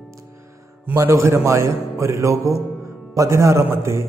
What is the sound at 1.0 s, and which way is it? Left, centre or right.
A man's voice, right.